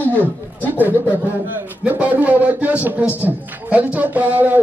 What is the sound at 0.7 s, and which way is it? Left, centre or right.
A man's voice, right.